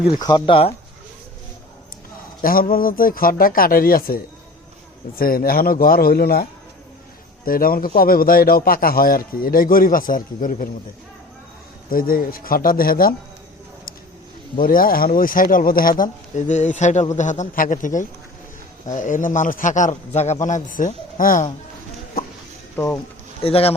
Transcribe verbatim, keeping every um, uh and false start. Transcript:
খড়টা এখন পর্যন্ত এই খড়টা কাটারই আছে, বুঝছেন, এখনো ঘর হইল না। তো এটা আমাকে কবে বোধ হয় এটাও পাকা হয় আর কি, এটাই গরিব আছে আর কি, গরিবের মধ্যে। তো এই যে খড়টা দেখে দেন বড়িয়া, এখন ওই সাইড অল্প দেখা দেন, এই যে এই সাইড অল্প দেখা দেন, থাকে থেকেই এনে মানুষ থাকার জায়গা বানাই দিছে। হ্যাঁ, তো এই জায়গায়।